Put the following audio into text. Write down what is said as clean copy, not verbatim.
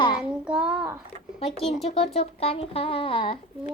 งั้นก็ มากินจุกจุกกันค่ะ